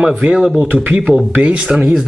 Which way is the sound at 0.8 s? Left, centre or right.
Centre.